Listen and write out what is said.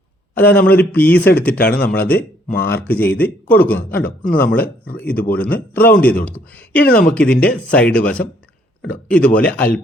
അതായത് നമ്മളൊരു പീസ് എടുത്തിട്ടാണ് നമ്മളത് മാർക്ക് ചെയ്ത് കൊടുക്കുന്നത്. കണ്ടോ, ഒന്ന് നമ്മൾ ഇതുപോലെ ഒന്ന് റൗണ്ട് ചെയ്ത് കൊടുത്തു. ഇനി നമുക്കിതിന്റെ സൈഡ് വശം കണ്ടോ ഇതുപോലെ.